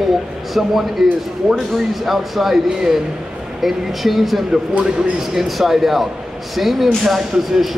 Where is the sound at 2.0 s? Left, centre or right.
Centre.